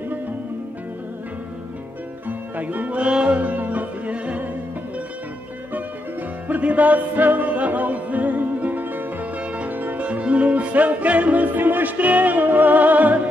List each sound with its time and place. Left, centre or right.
2.2 s music: right
6.4 s music: right